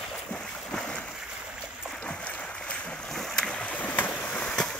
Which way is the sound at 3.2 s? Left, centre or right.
Centre.